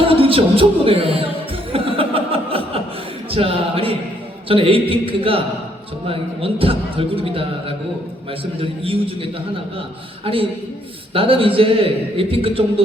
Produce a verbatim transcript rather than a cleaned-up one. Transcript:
눈치 엄청 보네요. 자, 아니 저는 에이핑크가 정말 원탑 걸그룹이다라고 말씀드린 이유 중에 또 하나가, 아니 나름 이제 에이핑크 정도.